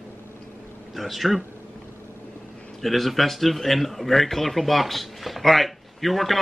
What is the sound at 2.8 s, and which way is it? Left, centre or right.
A man's voice, centre.